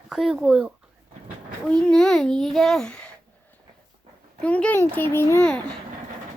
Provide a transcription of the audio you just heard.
그리고요, 우리는 이제 용준이 TV는.